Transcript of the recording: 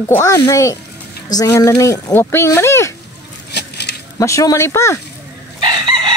Kuan ay sa na ni waping man eh. Mushroom man pa.